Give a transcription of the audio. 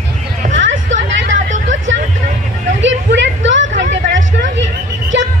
आज तो मैं दांतों को चमका लूंगी, पूरे 2 घंटे ब्रश करूंगी। क्या?